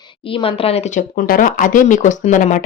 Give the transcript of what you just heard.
ఈ మంత్రాన్ని అయితే చెప్పుకుంటారో అదే మీకు వస్తుందన్నమాట.